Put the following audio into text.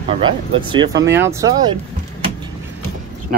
All right, let's see it from the outside. Now,